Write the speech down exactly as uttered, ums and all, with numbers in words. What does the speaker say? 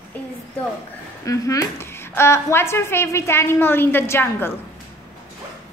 Is dog. Mm-hmm. Uh, what's your favorite animal in the jungle?